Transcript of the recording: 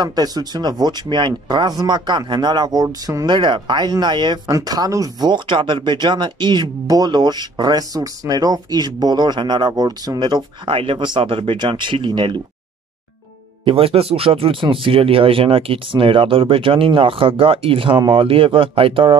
Տնտեսությունը, ոչ միայն ռազմական հնարավորությունները, այլ նաև ընդհանուր ողջ Ադրբեջանը իր բոլոր ռեսուրսներով, իր բոլոր հնարավորություններով այլևս Ադրբեջան չի լինելու։ Եվ այսպես ուշադրություն, սիրելի հայրենակիցներ, Ադրբեջանի նախագահ Իլհամ Ալիևը հայտարարել